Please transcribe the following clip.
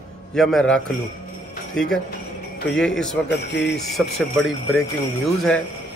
या मैं रख लूँ, ठीक है। तो ये इस वक्त की सबसे बड़ी ब्रेकिंग न्यूज़ है।